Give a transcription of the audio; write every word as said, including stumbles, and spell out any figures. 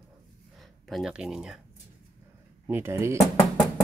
Banyak ininya. Ini dari.